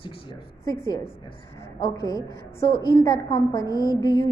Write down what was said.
6 years. 6 years. Yes. Okay. So in that company, do you